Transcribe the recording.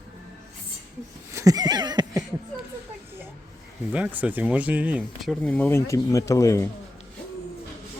Що це таке? Да, кстати, може і він. Чорний маленький металевий.